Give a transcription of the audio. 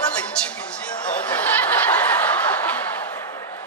啦，擰轉面先啦。 OK。